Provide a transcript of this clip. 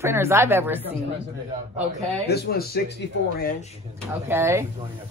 Printers I've ever seen. Okay. This one's 64 inch. Okay.